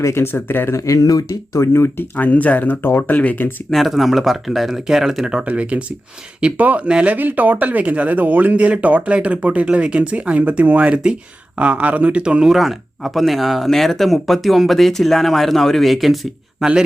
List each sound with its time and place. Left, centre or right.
0.0 s speech: left
0.8 s speech: left
1.7 s speech: left
2.1 s speech: left
3.7 s speech: centre; by 12.5 s right
12.5 s speech: centre